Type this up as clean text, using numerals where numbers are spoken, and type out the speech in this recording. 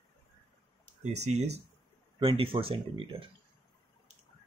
AC is 24 centimeter.